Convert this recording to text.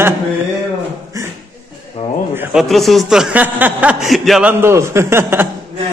No, otro susto. Ya van dos.